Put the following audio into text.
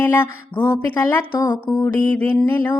గోపికలతో కూడి వెన్నెలో.